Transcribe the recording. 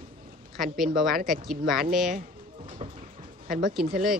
คันเป็นเบาหวานก็กินหวานแหน่ คันบ่กินซะเลย